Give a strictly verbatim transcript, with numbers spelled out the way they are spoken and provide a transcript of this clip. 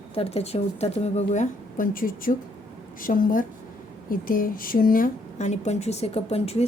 तर त्याचे उत्तर तुम्ही बघूया. पंचवीस चूक शंभर, इथे शून्य आणि पंचवीस एक पंचवीस.